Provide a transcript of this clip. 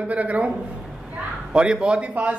पे रख रहा हूँ और ये बहुत ही फास्ट।